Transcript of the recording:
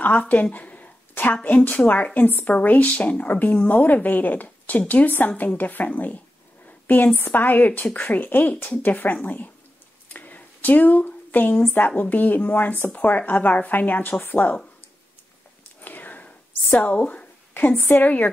Often tap into our inspiration or be motivated to do something differently, be inspired to create differently. Do things that will be more in support of our financial flow. So consider your